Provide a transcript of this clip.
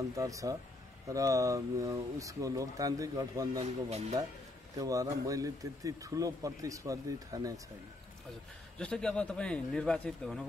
अन्तर छ र उसको लोकतान्त्रिक गठबन्धनको भन्दा त्यो भएर मैले त्यति ठुलो प्रतिस्पर्धी ठाने छैन। हजुर, जस्तो कि अब तपाईँ निर्वाचित हुनु।